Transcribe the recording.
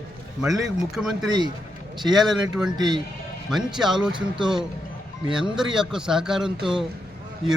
మళ్ళీ ముఖ్యమంత్రి చేయాలనేటువంటి మంచి ఆలోచనతో మీ అందరి యొక్క సహకారంతో ఈ.